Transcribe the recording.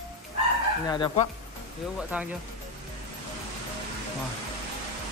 Nhà đẹp quá. Hiếu gọi thang chưa? Wow.